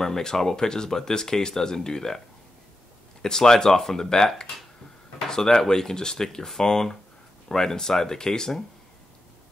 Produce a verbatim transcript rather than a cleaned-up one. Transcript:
Makes horrible pictures, but this case doesn't do that. It slides off from the back, so that way you can just stick your phone right inside the casing.